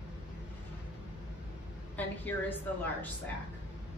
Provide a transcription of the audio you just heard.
And here is the large sack.